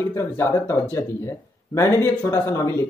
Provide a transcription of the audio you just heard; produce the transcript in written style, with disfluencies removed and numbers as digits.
की तरफ ज़्यादा तवज्जो दी है। मैंने भी एक छोटा सा नॉवेल लिखा।